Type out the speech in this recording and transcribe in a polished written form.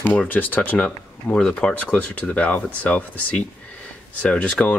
More of just touching up more of the parts closer to the valve itself, the seat. So just going